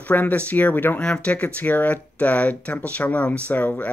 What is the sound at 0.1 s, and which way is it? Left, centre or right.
Speech, left.